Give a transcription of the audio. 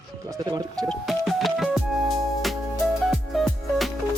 তো আস্তে আস্তে।